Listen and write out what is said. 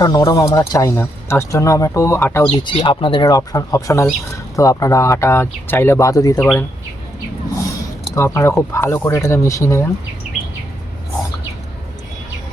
নরম আমরা চাই না, তার জন্য আমরা একটু আটাও দিচ্ছি। আপনাদের এটা অপশনাল, তো আপনারা আটা চাইলে বাদও দিতে পারেন। তো আপনারা খুব ভালো করে এটাকে মিশিয়ে নেবেন।